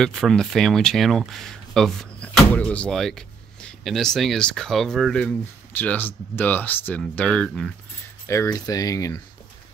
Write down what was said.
From the family channel of what it was like. And this thing is covered in just dust and dirt and everything. And